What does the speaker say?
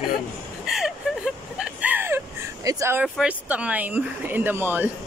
It's our first time in the mall.